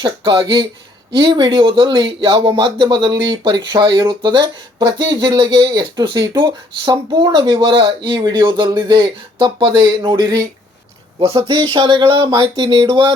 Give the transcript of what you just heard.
ಕ್ಕಾಗಿ ಈ ವಿಡಿಯೋದಲ್ಲಿ ಯಾವ ಮಾಧ್ಯಮದಲ್ಲಿ ಪರೀಕ್ಷಾ ಇರುತ್ತದೆ, ಪ್ರತಿ ಜಿಲ್ಲೆಗೆ ಎಷ್ಟು ಸೀಟು, ಸಂಪೂರ್ಣ ವಿವರ ಈ ವಿಡಿಯೋದಲ್ಲಿದೆ. ತಪ್ಪದೇ ನೋಡಿರಿ. ವಸತಿ ಶಾಲೆಗಳ ಮಾಹಿತಿ ನೀಡುವ.